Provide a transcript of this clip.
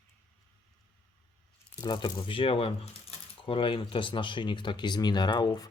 Dlatego wziąłem. Kolejny to jest naszyjnik taki z minerałów.